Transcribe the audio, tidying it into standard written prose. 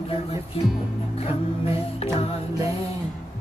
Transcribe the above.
If you wanna come here, darling.